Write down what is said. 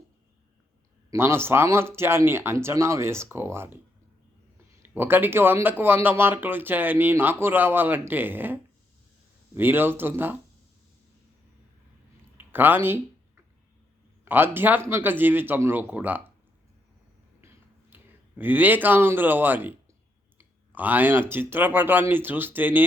మన సామర్థ్యాన్ని అంచనా వేసుకోవాలి. ఒకరికి 100కు 100 మార్కులు వచ్చాయని నాకు రావాలంటే వీలవుతుందా? కానీ ఆధ్యాత్మిక జీవితంలో కూడా వివేకానందుల వారి ఆయన చిత్రపటాన్ని చూస్తేనే.